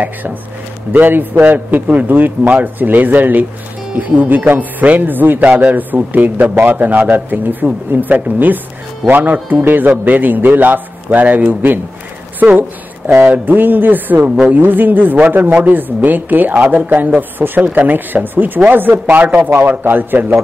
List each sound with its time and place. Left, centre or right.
0.0 s a man's voice: right
12.4 s a sound: right
13.2 s a man's voice: right